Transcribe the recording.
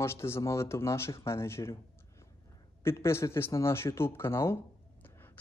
Можете замовити в наших менеджерів. Підписуйтесь на наш YouTube канал.